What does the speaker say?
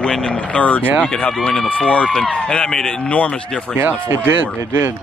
Win in the third, so we could have the win in the fourth, and that made an enormous difference in the fourth quarter. It did.